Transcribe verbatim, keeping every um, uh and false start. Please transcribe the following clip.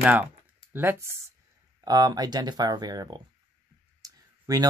Now, let's um, identify our variable. We know